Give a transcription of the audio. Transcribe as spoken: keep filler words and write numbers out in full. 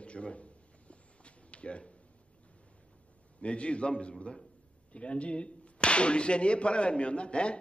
Çömel. Gel. Neciyiz lan biz burada? Dilenci. Polise niye para vermiyorsun lan? He?